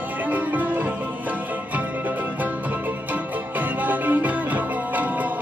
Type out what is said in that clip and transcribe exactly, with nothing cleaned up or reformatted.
(no speech)